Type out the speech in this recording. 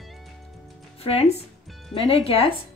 friends, मैंने gas